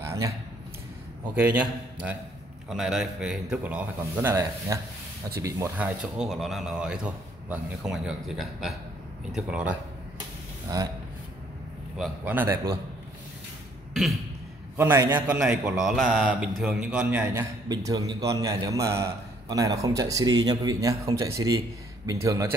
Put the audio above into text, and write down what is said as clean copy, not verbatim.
Nhá. Ok nhá. Đấy, con này đây, về hình thức của nó phải còn rất là đẹp nhá. Nó chỉ bị một hai chỗ của nó là nó ấy thôi. Vâng, nhưng không ảnh hưởng gì cả. Đây, hình thức của nó đây. Đấy. Vâng, quá là đẹp luôn. Con này nhá, con này của nó là bình thường những con này nhá, bình thường những con này nếu mà con này nó không chạy CD nhá quý vị nhá, không chạy CD, bình thường nó chạy.